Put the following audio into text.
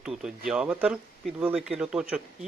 Тут от діаметр під великий льоточок. І